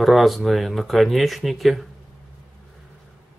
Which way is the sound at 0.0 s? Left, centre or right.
Centre.